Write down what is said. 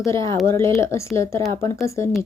वगैरे आवरलेलं असलं तर आपण कसं.